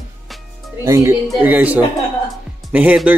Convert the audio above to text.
Ayun guys, oh. May header.